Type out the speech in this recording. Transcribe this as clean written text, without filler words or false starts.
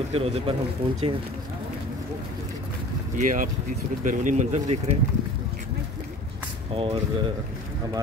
के रोज़े पर हम पहुँचे हैं। ये आप इस वक्त बैरूनी मंज़र देख रहे हैं और हमारा।